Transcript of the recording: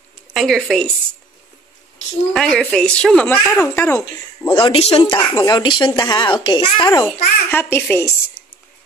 Anger face. Anger face. Show mama, tarong, tarong. Mag-audition ta. Mag-audition ta ha. Okay, tarong. Happy face.